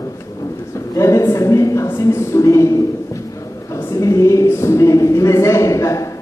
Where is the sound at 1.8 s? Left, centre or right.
Left.